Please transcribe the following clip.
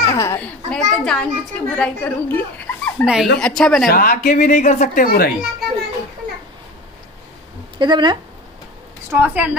मैं तो जानबूझ के बुराई करूंगी। नहीं, अच्छा बना है। चाह के भी नहीं कर सकते बुराई। कैसा बना? स्ट्रॉ से अंदर।